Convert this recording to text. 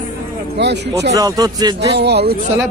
36 37. Ava, o'tsalar.